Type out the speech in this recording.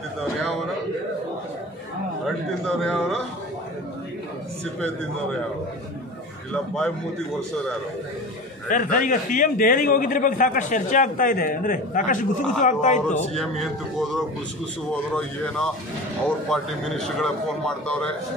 ತಿಂದವ್ರು ಯಾವನು, ಹಣ್ಣು ತಿಂದವ್ರು ಯಾವನು, ಸಿಪ್ಪೆ ತಿಂದವ್ರು ಯಾರು, ಇಲ್ಲ ಬಾಯಿ ಮೂತಿಗೆ ಒರ್ಸೋರು ಯಾರು? ಸರ್, ಈಗ ಸಿಎಂ ದೆಹಲಿಗೆ ಹೋಗಿದ್ರ ಬಗ್ಗೆ ಸಾಕಷ್ಟು ಚರ್ಚೆ ಆಗ್ತಾ ಇದೆ, ಅಂದ್ರೆ ಸಾಕಷ್ಟು ಗುಸುಗುಸು ಆಗ್ತಾ ಇತ್ತು. ಸಿಎಂ ಏಂತಕ್ಕೆ ಹೋದ್ರು, ಗುಸುಗುಸು ಹೋದ್ರು ಏನೋ, ಅವ್ರ ಪಾರ್ಟಿ ಮಿನಿಸ್ಟರ್ಗಳೇ ಫೋನ್ ಮಾಡ್ತಾವ್ರೆ.